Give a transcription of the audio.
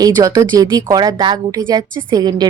এই যত জেদি করা দাগ উঠে যাচ্ছে সেকেন্ডের।